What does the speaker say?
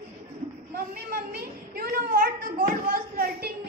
Mummy, mummy, you know what? The goat was flirting.